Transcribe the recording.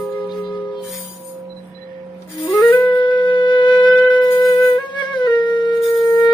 (no speech)